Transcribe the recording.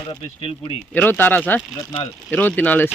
Steel புடி. 26ஆ sir? 24. 24.